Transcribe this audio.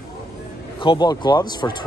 Cobalt gloves for